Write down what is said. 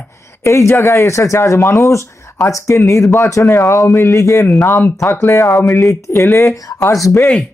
এই জায়গায় এসেছে আজ মানুষ। আজকে নির্বাচনে আওয়ামী লীগের নাম থাকলে, আওয়ামী লীগ এলে আসবেই।